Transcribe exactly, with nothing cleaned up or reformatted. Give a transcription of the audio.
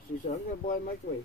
She said, I'm gonna buy a microwave.